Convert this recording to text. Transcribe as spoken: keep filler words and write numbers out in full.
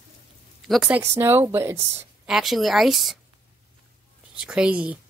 Looks like snow, but it's actually ice. It's crazy.